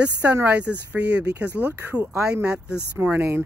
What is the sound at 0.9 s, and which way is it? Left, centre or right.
Speech, right.